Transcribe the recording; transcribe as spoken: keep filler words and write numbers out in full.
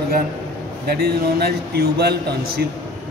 Organ that is known as tubal tonsil.